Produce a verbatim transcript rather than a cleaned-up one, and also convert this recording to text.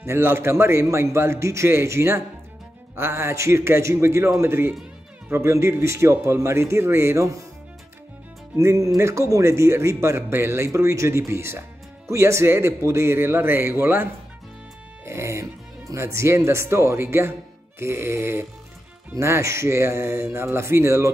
Nell'Alta Maremma, in Val di Cecina, a circa cinque chilometri proprio un tiro di schioppo al mare Tirreno, nel comune di Riparbella, in provincia di Pisa. Qui ha sede Podere La Regola, eh, un'azienda storica che nasce alla fine dell'Ottocento.